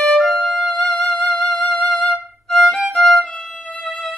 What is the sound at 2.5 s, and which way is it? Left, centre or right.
Violin, centre.